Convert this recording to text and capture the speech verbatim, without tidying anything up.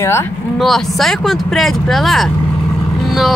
Ó. Nossa, olha quanto prédio pra lá. Nossa.